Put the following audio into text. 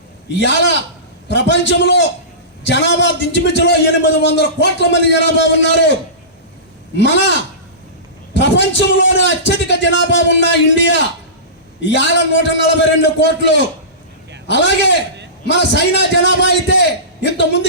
ఇవాళ ప్రపంచంలో జనాభా దించుమించులో 800 కోట్ల మంది జనాభా ఉన్నారు. మన ప్రపంచంలోనే అత్యధిక జనాభా ఉన్న ఇండియా ఇవాళ 142 కోట్లు. అలాగే మన చైనా జనాభా అయితే ఇంతకుముందు.